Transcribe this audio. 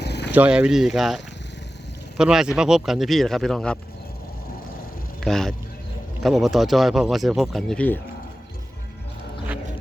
จอ LED ก็ เพิ่นว่าสิมาพบกันอยู่พี่นะครับพี่น้องครับ ก็ กับอบตจอยเพราะว่าสิมาพบกันอยู่พี่